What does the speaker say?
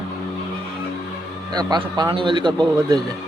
એ પાછું પાણી વેલી બહુ વધે છે.